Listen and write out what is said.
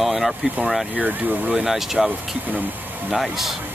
And our people around here do a really nice job of keeping them nice.